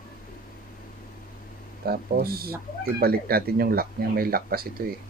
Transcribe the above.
Tapos, ibalik natin yung lock niya. May lock kasi ito eh.